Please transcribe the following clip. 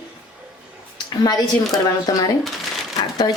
મારી જેમ કરવાનું તમારે. આ તજ.